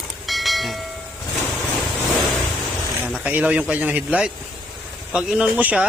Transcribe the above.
Ayan. Ayan, nakailaw yung kanyang headlight. Pag inon mo siya,